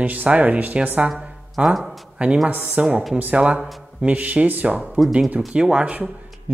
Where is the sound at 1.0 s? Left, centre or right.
Centre.